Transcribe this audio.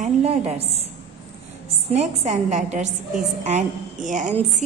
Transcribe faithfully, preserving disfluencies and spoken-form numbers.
And Ladders. Snakes and Ladders is an ancient.